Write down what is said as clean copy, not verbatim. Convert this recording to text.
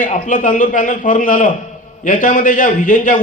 आपलं Chandur panel form झालं, याच्यामध्ये ज्या व्हिजनच्या.